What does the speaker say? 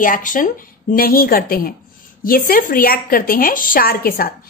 Reaction नहीं करते हैं, ये सिर्फ रिएक्ट करते हैं क्षार के साथ।